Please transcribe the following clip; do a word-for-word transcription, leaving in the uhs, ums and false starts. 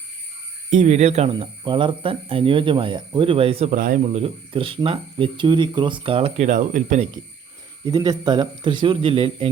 ഈ വീഡിയോയിൽ കാണുന്ന വളർത്താൻ അനുയോജ്യമായ ഒരു വയസ്സ് പ്രായമുള്ളൊരു കൃഷ്ണ വെച്ചൂരി ക്രോസ് കാളക്കിടാവ് വിൽപ്പനയ്ക്ക്. ഇതിന്റെ സ്ഥലം തൃശ്ശൂർ ജില്ലയിൽ.